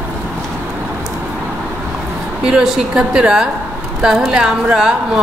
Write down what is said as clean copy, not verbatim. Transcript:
প্রিয় শিক্ষার্থীরা, তাহলে আমরা